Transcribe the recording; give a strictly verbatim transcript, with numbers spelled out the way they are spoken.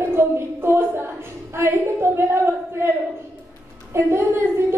Con mis cosas. Ahí me tomé el aguacero. En vez de decir